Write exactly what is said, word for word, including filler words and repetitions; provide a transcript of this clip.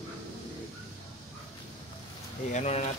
Eh, ano na natin.